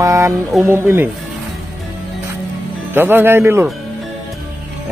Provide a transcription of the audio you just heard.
Umum ini. Contohnya ini lur.